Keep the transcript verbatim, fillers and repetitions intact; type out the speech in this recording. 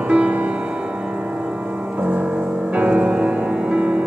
(no speech)